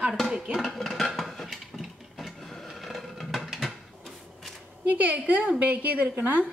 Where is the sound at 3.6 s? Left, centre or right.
Centre.